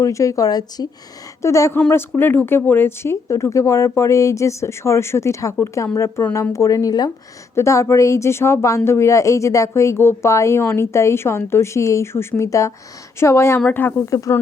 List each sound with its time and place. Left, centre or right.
0.0 s speech: left
1.4 s speech: left
1.9 s speech: left
7.5 s speech: left